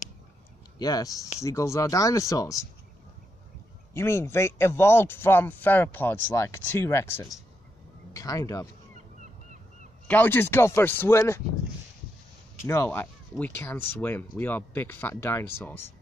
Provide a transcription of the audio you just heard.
Yes, seagulls are dinosaurs. You mean they evolved from theropods like T-Rexes? Kind of. Can we just go for a swim? No, we can't swim. We are big fat dinosaurs.